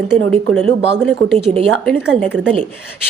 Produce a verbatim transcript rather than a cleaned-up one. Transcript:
ನೋಡಿಕೊಳ್ಳಲು ಬಾಗಲಕೋಟೆ ಜಿಲ್ಲೆಯ ಇಳಕಲ್ ನಗರದಲ್ಲಿ.